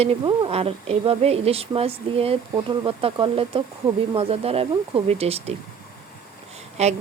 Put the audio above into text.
নিব। আর এইভাবে ইলিশ মাছ দিয়ে পটল ভর্তা করলে তো খুবই মজাদার এবং খুবই টেস্টি।